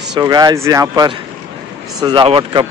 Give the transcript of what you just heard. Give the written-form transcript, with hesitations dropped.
So guys यहाँ पर सजावट का।